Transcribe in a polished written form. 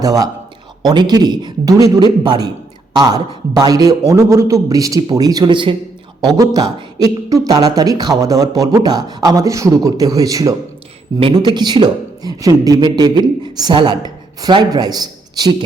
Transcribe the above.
দাওয়া। অনেকেরই দূরে দূরে বাড়ি, আর বাইরে অনবরত বৃষ্টি পড়েই চলেছে। অগত্যা একটু তাড়াতাড়ি খাওয়া দাওয়ার পর্বটা আমাদের শুরু করতে হয়েছিল। মেনুতে কি ছিল? ডিমের devil, salad, fried rice, chicken.